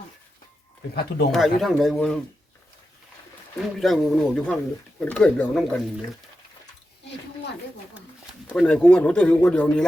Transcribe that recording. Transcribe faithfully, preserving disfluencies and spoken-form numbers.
เป็นพระธุดงค์ พระอยู่ทางไหนบ่ อยู่ทางโน่อยู่ฟังมันเคยเบี่ยวน้ำกันนะ ได้ทุกงวดได้บ่พ่อ เพิ่นให้กูว่าผมจะถึงคนเดียวนี่